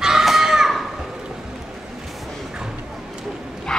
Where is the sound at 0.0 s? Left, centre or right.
Centre.